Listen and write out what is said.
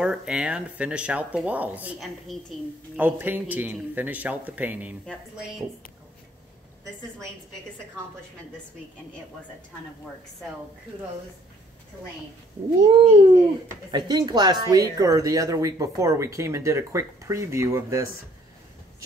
And finish out the walls. And painting. Oh, painting. Finish out the painting. Yep. This is Lane's biggest accomplishment this week, and it was a ton of work. So kudos to Lane. Woo! I think last week or the other week before, we came and did a quick preview of this.